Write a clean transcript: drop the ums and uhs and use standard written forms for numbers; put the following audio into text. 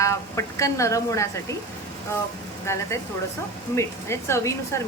पटकन नरम होण्यासाठी घालत आहे थोडंसं मीठ, म्हणजे चवीनुसार.